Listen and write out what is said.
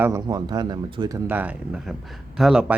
างสังหรณ์ท่านนะมันช่วยท่านได้นะครับ ถ้าเราไป